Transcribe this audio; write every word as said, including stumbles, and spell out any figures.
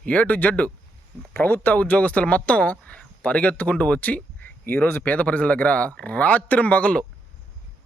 A to Z ప్రభుత్వ ఉద్యోగస్తులు మొత్తం పరిగెత్తుకుంటూ వచ్చి ఈరోజు పేద ప్రజల దగ్గర రాత్రి పగళ్ళు.